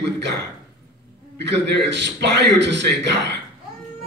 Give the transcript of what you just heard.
With God because they're inspired to say God.